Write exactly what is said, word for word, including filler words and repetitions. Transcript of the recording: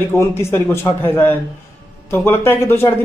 को उनतीस तारीख को छठ है शायद, तो हमको लगता है कि दो चार दिन।